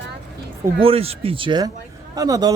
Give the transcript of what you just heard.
U góry śpicie, a na dole.